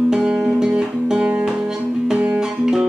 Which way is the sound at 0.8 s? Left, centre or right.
Centre.